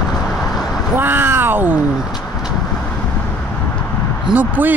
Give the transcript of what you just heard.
¡Wow! No puede.